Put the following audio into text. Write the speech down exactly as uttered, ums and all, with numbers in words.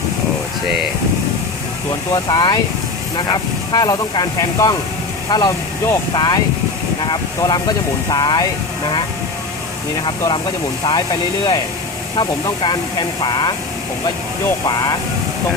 โอเค ส่วนตัวซ้ายนะครับ ถ้าเราต้องการแพนกล้อง ถ้าเราโยกซ้ายนะครับ ตัวลำก็จะหมุนซ้ายนะฮะ นี่นะครับ ตัวลำก็จะหมุนซ้ายไปเรื่อยๆ ถ้าผมต้องการแพนขวา ผมก็โยกขวา ตรง